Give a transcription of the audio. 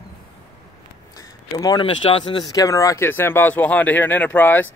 Good morning, Miss Johnson. This is Kevin Araki at Sam Boswell Honda here in Enterprise.